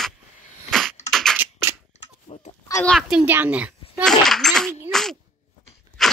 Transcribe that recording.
I locked him down there. Okay, now we no.